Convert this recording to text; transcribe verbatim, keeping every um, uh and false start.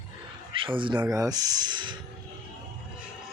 সজনা গাছ।